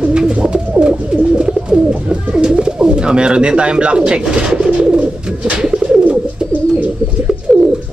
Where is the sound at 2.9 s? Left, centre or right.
Right.